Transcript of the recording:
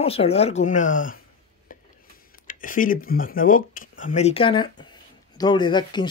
Vamos a hablar con una Philips Magnavox americana, doble DAC.